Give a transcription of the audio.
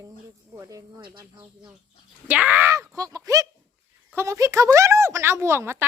บัวแดงน้อยบ้านเฮาพี่น้อง อย่าโคกบักพริก โคกบักพริกเขาเบื่อลูก มันเอาบ่วงมาต